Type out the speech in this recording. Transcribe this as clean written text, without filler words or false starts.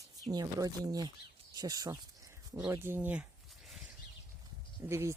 Ні, вроді ні. Чи що? Вроді ні. Дивіться.